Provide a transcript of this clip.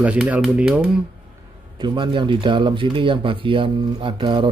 Sebelah sini aluminium, cuman yang di dalam sini yang bagian ada.